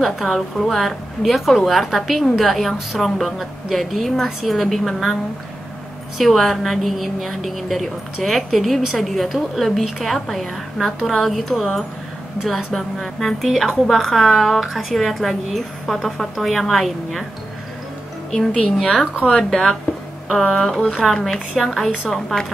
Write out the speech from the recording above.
Nggak terlalu keluar. Dia keluar tapi nggak yang strong banget. Jadi masih lebih menang si warna dinginnya, dingin dari objek. Jadi bisa dilihat tuh lebih kayak apa ya, natural gitu loh, jelas banget. Nanti aku bakal kasih lihat lagi foto-foto yang lainnya. Intinya Kodak Ultramax yang ISO 400.